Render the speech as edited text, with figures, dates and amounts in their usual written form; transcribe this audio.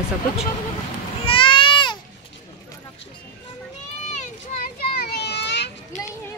ऐसा कुछ।